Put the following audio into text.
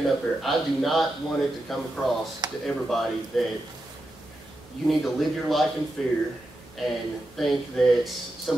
Up here, I do not want it to come across to everybody that you need to live your life in fear and think that somebody.